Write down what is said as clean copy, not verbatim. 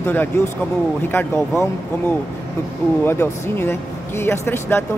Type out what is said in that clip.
Doutor Adilson, como o Ricardo Galvão, como o Adelcinho, né? Que as três cidades estão